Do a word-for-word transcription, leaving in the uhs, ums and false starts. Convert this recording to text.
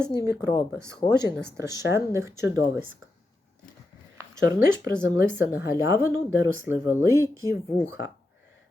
Мікроби, схожі на страшенних чудовиськ. Чорниш приземлився на галявину, де росли великі вуха.